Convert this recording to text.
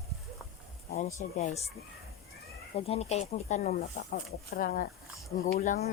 Ano siya, guys. Daghan ni kay akong gitanom na pa akong okra nga gulang.